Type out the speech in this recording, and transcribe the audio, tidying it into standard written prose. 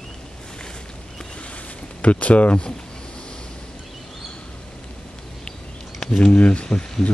But you can just